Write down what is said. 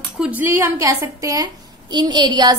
खुजली हम कह सकते हैं इन एरियाज।